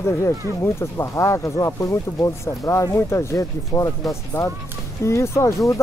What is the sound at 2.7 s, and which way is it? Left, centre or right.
Speech, left.